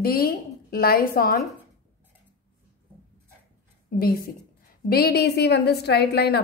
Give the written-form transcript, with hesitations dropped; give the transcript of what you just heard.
D lies on BC. BDC வந்து straight line.